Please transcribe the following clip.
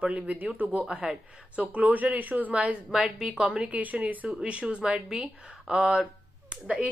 With you to go ahead. So closure issues might be, communication issues might be, the